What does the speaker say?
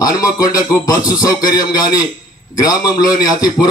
హనుమకొండకు bus సౌకర్యం కానీ గ్రామంలోని అతి